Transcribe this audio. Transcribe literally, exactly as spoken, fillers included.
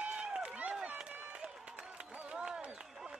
Yes! All right.